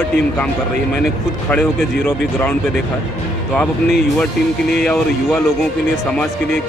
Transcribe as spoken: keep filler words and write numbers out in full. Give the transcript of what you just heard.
Team काम कर रही है, मैंने खुद खड़े होकर जीरो भी ग्राउंड पे देखा है। तो आप अपनी युवा टीम के लिए या और युवा लोगों के लिए, समाज के लिए।